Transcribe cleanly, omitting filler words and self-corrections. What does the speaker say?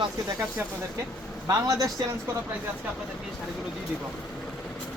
আজকে দেখাচ্ছি আপনাদেরকে বাংলাদেশ চ্যালেঞ্জ করা প্রাইসে আজকে আপনাদেরকে এই শাড়িগুলো দিয়ে দিব।